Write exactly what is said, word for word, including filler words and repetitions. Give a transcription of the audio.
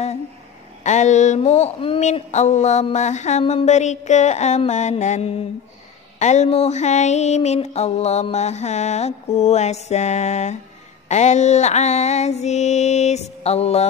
Al-Mu'min, Allah Maha memberi keamanan. Al-Muhaimin, Allah Maha Kuasa. Al-Aziz, Allah.